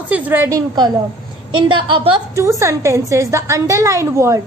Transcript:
Is red in color. In the above two sentences, the underlined word.